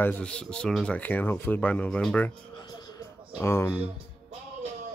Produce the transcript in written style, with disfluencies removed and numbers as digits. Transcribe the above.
As soon as I can, hopefully by November.